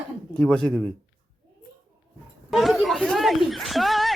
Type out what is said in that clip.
কি বসিয়ে দিবি? কি বসিয়ে দেবো দেখবি?